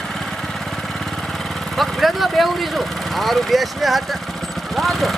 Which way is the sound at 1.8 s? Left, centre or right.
Centre.